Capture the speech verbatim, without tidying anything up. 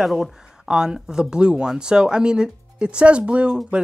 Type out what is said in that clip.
Settled on the blue one. So, I mean, it, it says blue, but